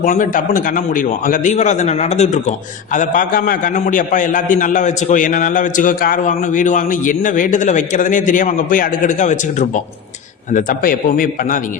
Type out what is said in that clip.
போனோமே டப்புன்னு கண்ணை மூடிடுவோம். அங்கே தீபாராதனை நடந்துகிட்டு இருக்கோம். அதை பார்க்காம கண்ணை மூடி அப்பா எல்லாத்தையும் நல்லா வச்சுக்கோ, என்ன நல்லா வச்சுக்கோ, கார் வாங்கணும், வீடு வாங்கணும், என்ன வேண்டுதலை வைக்கிறதுனே தெரியாமல் அங்கே போய் அடுக்கடுக்காக வச்சுக்கிட்டு இருப்போம். அந்த தப்பை எப்பவுமே பண்ணாதீங்க.